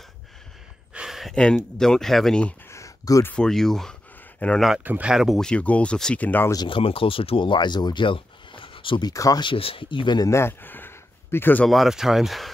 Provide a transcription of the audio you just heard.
and don't have any good for you and are not compatible with your goals of seeking knowledge and coming closer to Allah Azza wa Jal. So be cautious even in that, because a lot of times